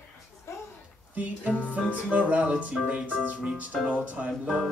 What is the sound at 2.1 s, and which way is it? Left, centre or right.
Speech, right.